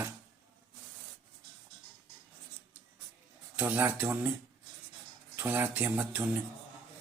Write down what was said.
901, 981.